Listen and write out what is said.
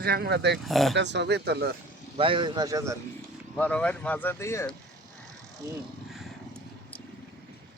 সাংবাদিক, একটা ছবি তোলো ভাই, ওই পাশে যান, বড় ভাইয়ের মাঝে দিয়ে।